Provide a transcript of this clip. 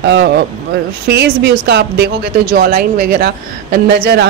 Face भी उसका आप देखोगे तो जॉलाइन वगैरह नज़र।